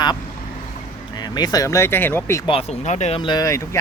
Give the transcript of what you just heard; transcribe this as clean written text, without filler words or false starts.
ครับ ไม่เสริมเลยจะเห็นว่าปีกเบาะสูงเท่าเดิมเลยทุกอย่าง